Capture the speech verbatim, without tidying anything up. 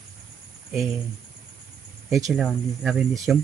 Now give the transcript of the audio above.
Eh, eche la, la bendición.